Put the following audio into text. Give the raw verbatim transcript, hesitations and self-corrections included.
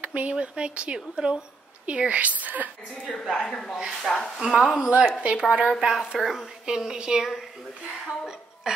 Me with my cute little ears. Your, your mom's bathroom. Mom, look, they brought our bathroom in here. Look at how.